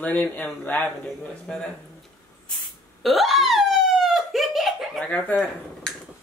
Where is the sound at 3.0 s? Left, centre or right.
Centre.